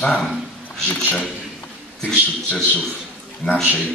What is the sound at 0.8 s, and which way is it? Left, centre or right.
Speech, left.